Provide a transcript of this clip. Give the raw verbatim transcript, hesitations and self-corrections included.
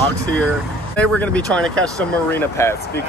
Here. Today we're gonna be trying to catch some marina pets.